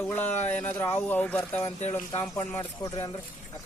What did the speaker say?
ಹುಳ ಏನಾದ್ರು ಹಾವು ಅವು ಬರ್ತಾವ ಅಂತೇಳಿ ಒಂದು ಕಾಂಪೌಂಡ್ ಮಾಡಿಸ್ಕೊಡ್ರಿ ಅಂದ್ರೆ.